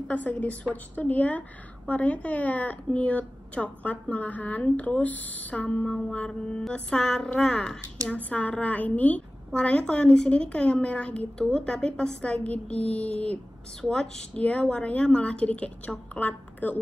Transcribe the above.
Pas lagi di swatch tuh dia warnanya kayak nude coklat malahan. Terus sama warna Sarah, yang Sarah ini warnanya kalau yang di sini nih kayak merah gitu, tapi pas lagi di swatch dia warnanya malah jadi kayak coklat.